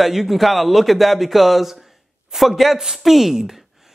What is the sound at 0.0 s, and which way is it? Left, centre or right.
A man's voice, centre.